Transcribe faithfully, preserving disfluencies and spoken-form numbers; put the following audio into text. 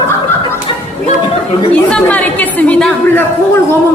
인사말 있겠습니다. 콩을.